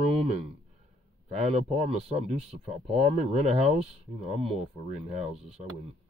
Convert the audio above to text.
Room and find an apartment or something. Do some apartment, rent a house. You know, I'm more for renting houses. I wouldn't.